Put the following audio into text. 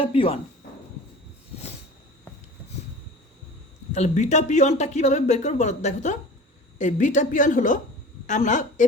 P one. তাহলে beta P ওয়ানটা কীভাবে বের করবো দেখো তো। এই beta P one হলো আমরা।